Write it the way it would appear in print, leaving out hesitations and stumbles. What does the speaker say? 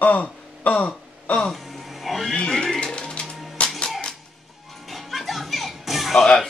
Yeah. Oh, that's